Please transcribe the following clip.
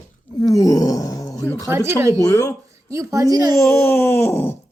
우와, 이거 가득 찬 거 보여요? 이거 바지락이에요. 우와.